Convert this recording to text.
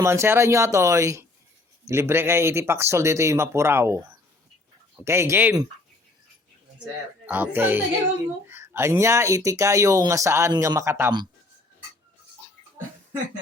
Mansera nyo atoy, libre kay iti paksol dito yung Mapurao. Okay, game. Sir. Okay. Anya iti kayo nga saan nga makatam?